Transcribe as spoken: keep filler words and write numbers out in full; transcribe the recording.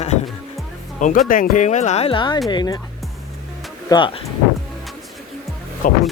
ผมก็แต่งเพลงไว้หลายหลายเพลงเนี่ย ก็ ขอบคุณ